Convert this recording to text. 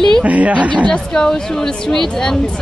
Yeah. You just go through the street and